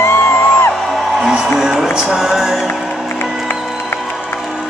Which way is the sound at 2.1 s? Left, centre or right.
Centre.